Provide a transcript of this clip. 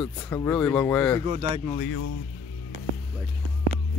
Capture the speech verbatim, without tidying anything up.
It's a really long way. If you go diagonally, you'll like.